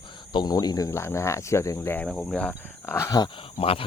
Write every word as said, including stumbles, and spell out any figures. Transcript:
ตรงนู้นอีกหนึ่งหลังนะฮะเชือกแดงๆนะผมเนี่ยฮะอ่ามาทาง